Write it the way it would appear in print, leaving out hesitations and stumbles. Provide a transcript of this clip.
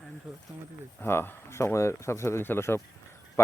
হ্যাঁ, সময়ের সাথে সাথে ইনশাল্লাহ সব।